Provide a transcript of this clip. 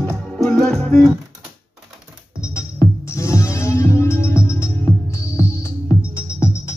उलटती।